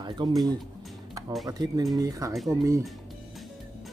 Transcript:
ายก็มี ออกอาทิตย์หนึ่งมีขายก็มี